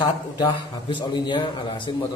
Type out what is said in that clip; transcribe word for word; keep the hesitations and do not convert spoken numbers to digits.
Saat udah habis olinya, alhasil motor.